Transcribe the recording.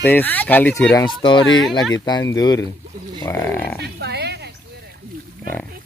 Tes Kali Jurang Story lagi tandur. Wah. Wah.